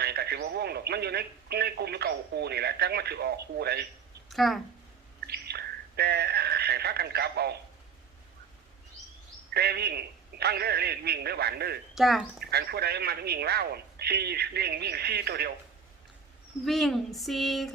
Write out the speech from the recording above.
ให้ก็สิบ่วงดอกมันอยู่ในกลุ่มเก่าคู่นี่แหละจักมันสิออกคู่ใด ค่ะ แต่ให้พากันกลับเอา แต่วิ่งฟังเด้อเลขวิ่งเด้อบานเด้อ จ้า อันผู้ใดมาวิ่งเล่าสี่เร่งวิ่งสี่ตัวเดียว วิ่งสี่